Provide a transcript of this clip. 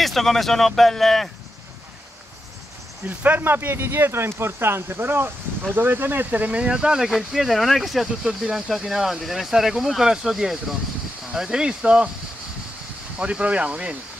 Visto come sono belle? Il fermapiedi dietro è importante, però lo dovete mettere in maniera tale che il piede non è che sia tutto sbilanciato in avanti, deve stare comunque verso dietro. Avete visto? O riproviamo, vieni.